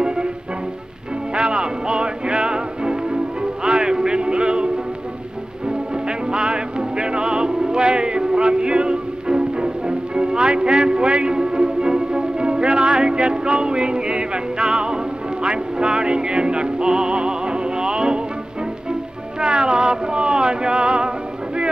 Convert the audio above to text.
California, I've been blue since I've been away from you. I can't wait till I get going. Even now, I'm starting in to call. Oh, California.